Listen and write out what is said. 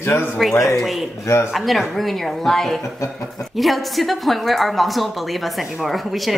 Just wait. Wait. I'm gonna ruin your life. You know, to the point where our moms won't believe us anymore. We shouldn't.